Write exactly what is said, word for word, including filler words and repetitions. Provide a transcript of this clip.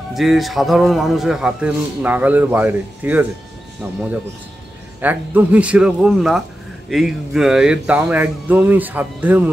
যে সাধারণ মানুষের হাতের নাগালের বাইরে, ঠিক আছে? না, মজা করছি, একদমই সেরকম না। এই এর দাম একদমই সাধ্যের।